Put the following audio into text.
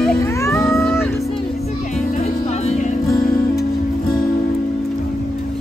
It's okay. It's fine.